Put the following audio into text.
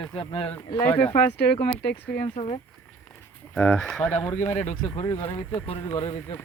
আপনার লাইফে ফার্স্ট এরকম একটা এক্সপিরিয়েন্স হবে। ছয়টা মুরগি মেরে ঢুকছে খড়ির ঘরের ভিতরে, খড়ির ঘরের ভিতরে।